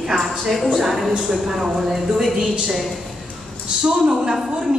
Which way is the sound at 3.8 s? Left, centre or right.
Centre.